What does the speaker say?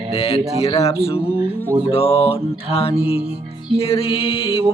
แดนที่ราบสูงอุดรธานีคีรีวง.